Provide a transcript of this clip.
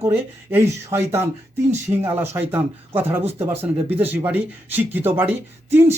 করে এই শয়তান, তিন শিং আলা শয়তান, কথাটা বুঝতে পারছেন? এটা বিদেশি বাড়ি, শিক্ষিত বাড়ি, তিন।